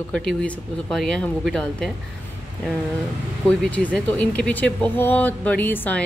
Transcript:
कटी हुई सुपारियाँ हम वो भी डालते हैं, कोई भी चीज़ें। तो इनके पीछे बहुत बड़ी साइंस।